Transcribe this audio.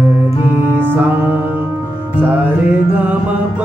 नी सा, सा रे ग म प।